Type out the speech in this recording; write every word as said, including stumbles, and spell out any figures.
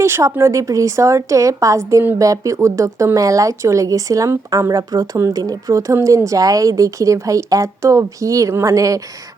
স্বপ্নদ্বীপ রিসর্টে পাঁচ দিন ব্যাপী উদ্যোক্তা মেলায় চলে গেছিলাম আমরা প্রথম দিনে। প্রথম দিন যাই দেখি রে ভাই এত ভিড়, মানে।